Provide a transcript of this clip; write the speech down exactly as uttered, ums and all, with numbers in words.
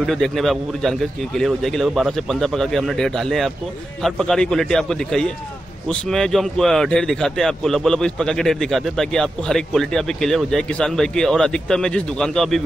Video देखने पे आपको पूरी जानकारी क्लियर हो जाएगी। लगभग बारह से पंद्रह प्रकार के हमने ढेर डाले हैं, आपको हर प्रकार की क्वालिटी आपको दिखाई है। उसमें जो हम ढेर दिखाते हैं आपको लगभग लगभग इस प्रकार के ढेर दिखाते हैं ताकि आपको हर एक क्वालिटी आपकी क्लियर हो जाए किसान भाई की। और अधिकतर मैं जिस दुकान का अभी।